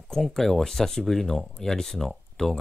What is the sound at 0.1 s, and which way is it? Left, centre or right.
Speech, centre.